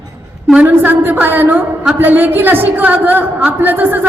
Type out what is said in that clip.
म्हणून सांगते बायानो, आपल्या लेकीला शिकवा ग. आपलं जसं.